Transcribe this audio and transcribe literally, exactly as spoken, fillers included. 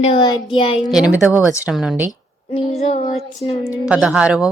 రెండవ అధ్యాయము ఎనిమిదవ వచనం నుండి ఎనిమిదవ వచనం నుండి పదహారవ.